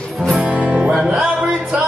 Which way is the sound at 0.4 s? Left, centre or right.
Centre.